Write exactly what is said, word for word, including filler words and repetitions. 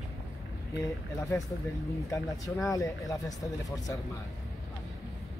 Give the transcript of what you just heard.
Che è la festa dell'unità nazionale e la festa delle forze armate.